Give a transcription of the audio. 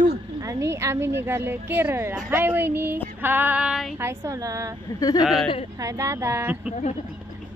आणि आम्ही निघालोय केरळला. हाय वहिनी. हाय. हाय सोना. हाय. हाय दादा.